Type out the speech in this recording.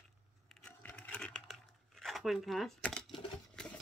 Coin purse.